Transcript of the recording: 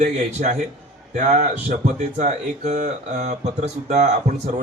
घ्यायची आहे. त्या शपथेचा एक पत्रसुद्धा आपण सर्व.